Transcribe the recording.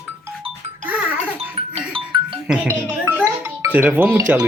Telefon mu çalıyor?